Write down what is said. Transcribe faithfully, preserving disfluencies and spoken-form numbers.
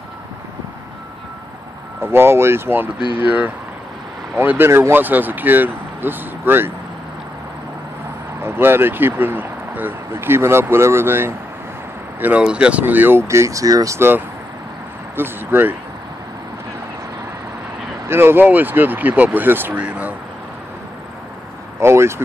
I've always wanted to be here. Only been here once as a kid. This is great. I'm glad they're keeping, they're keeping up with everything. You know, it's got some of the old gates here and stuff. This is great. You know, it's always good to keep up with history, you know. Always.